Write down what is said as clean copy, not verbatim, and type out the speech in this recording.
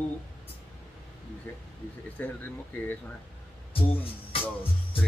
Dice, este es el ritmo que es una 1, 2, 3.